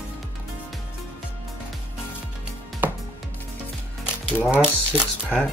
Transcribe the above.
Last 6 pack.